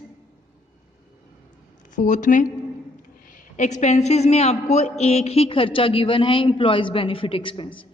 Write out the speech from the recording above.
Fourth में expenses में आपको एक ही खर्चा गिवन है, employees benefit expense.